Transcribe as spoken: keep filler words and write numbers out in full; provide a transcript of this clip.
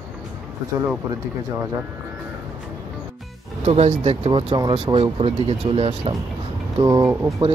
তো চলো উপরের দিকে যাওয়া যাক। তো গাইজ দেখতে পাচ্ছ আমরা সবাই উপরের দিকে চলে আসলাম। তো উপরে।